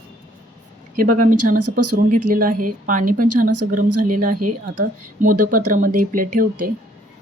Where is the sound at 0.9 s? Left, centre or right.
Right.